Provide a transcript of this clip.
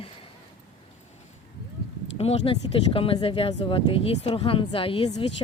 Можна сіточками зав'язувати, є органза, є звичайна.